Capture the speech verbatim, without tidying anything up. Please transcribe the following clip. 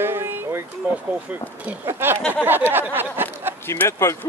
Oui, qui passe pas au feu. Qui mettent pas le feu.